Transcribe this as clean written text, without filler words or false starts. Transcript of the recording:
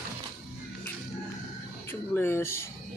Tubeless.